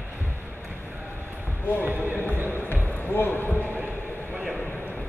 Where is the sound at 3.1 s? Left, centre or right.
Left.